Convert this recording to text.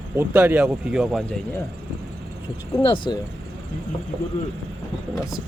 옷다리하고 비교하고 앉아있냐? 좋지. 끝났어요. 이거를 끝났어.